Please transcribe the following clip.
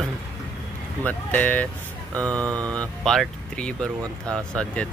ಮತ್ತು ಪಾರ್ಟ್ 3 ಬರುವಂತಹ ಸಾಧ್ಯತೆ.